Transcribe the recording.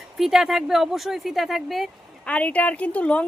ফিতা থাকবে, অবশ্যই ফিতা থাকবে। আর এটার কিন্তু লং।